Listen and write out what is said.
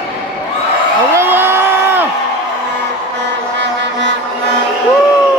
¡A huevo!